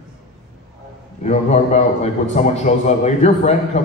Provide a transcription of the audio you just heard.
You know what I'm talking about? Like when someone shows up, like if your friend comes